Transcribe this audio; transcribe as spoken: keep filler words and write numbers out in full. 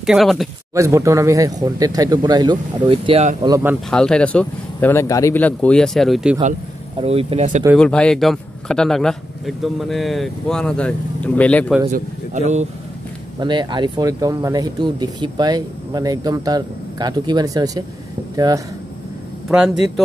Camera পাতে। বৰ্তমান আমি সেই হণ্টেড ঠাইটোৰ পৰা আহিলোঁ আৰু এতিয়া অলপমান ভাল ঠাইত আছোঁ। তাৰমানে গাড়ীবিলাক গৈ আছে আৰু এইটোৱেই ভাল। আৰু ইপিনে আছে তহিবুল ভাই, একদম খাতাৰনাক না? একদম মানে কোৱা নাযায়। বেলেগ ভয় পাইছোঁ। আৰু মানে আৰিফৰ একদম মানে সেইটো দেখি পাই মানে একদম তাৰ গাটো কিবা নিচিনা হৈছে। এতিয়া প্ৰাণজিত।